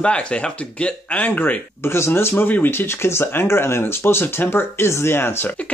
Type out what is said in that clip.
Back. They have to get angry. Because in this movie, we teach kids that anger and an explosive temper is the answer. It